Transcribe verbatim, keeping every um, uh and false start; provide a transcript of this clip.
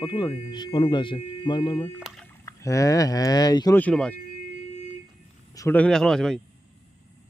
কতগুলো রে? অনেকগুলো আছে, মার মার মার। হ্যাঁ হ্যাঁ, এইখানেও ছিল মাছ, শোলটা এখানে এখনও আছে ভাই।